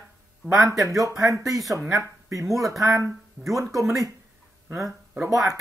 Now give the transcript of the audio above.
បានទាំងយកផែនទីសម្ងាត់ពីមូលដ្ឋានយួនកុម្មុយនីសរបស់។